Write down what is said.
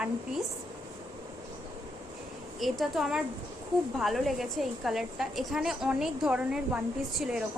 One piece, এটা তো আমার খুব ভালো লেগেছে এই কালারটা। এখানে অনেক ধরনের ওয়ান পিস ছিল এরকম।